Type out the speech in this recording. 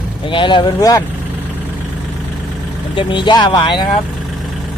เป็นไงล่ะเพื่อนๆ มันจะมีหญ้าหวายนะครับ